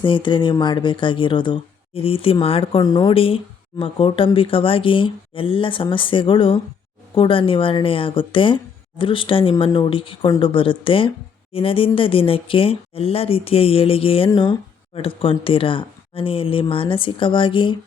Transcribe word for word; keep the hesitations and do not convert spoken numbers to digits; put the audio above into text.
ಸ್ನೇಹಿತರೆ ನೀವು ಮಾಡಬೇಕಾಗಿರೋದು. ಈ ರೀತಿ ಮಾಡ್ಕೊಂಡು ನೋಡಿ, ನಿಮ್ಮ ಕೌಟುಂಬಿಕವಾಗಿ ಎಲ್ಲ ಸಮಸ್ಯೆಗಳು ಕೂಡ ನಿವಾರಣೆಯಾಗುತ್ತೆ. ಅದೃಷ್ಟ ನಿಮ್ಮನ್ನು ಹುಡುಕಿಕೊಂಡು ಬರುತ್ತೆ. ದಿನದಿಂದ ದಿನಕ್ಕೆ ಎಲ್ಲ ರೀತಿಯ ಏಳಿಗೆಯನ್ನು ಪಡೆದುಕೊಳ್ತೀರಾ. ಮನೆಯಲ್ಲಿ ಮಾನಸಿಕವಾಗಿ.